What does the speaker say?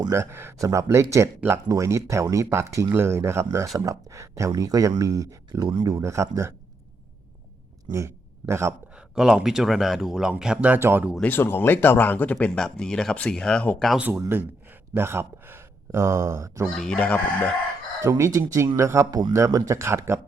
นะสำหรับเลข 7 หลักหน่วยนี้แถวนี้ตัดทิ้งเลยนะครับนะสำหรับแถวนี้ก็ยังมีลุ้นอยู่นะครับนะ นี่นะครับ ก็ลองพิจารณาดูลองแคปหน้าจอดูในส่วนของเลขตารางก็จะเป็นแบบนี้นะครับ 4 5 6 9 0 1 นะครับ ตรงนี้นะครับผมนะตรงนี้จริงๆนะครับผมนะมันจะขัดกับ